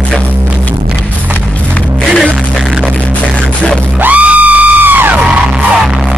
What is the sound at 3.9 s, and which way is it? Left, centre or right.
Music, right.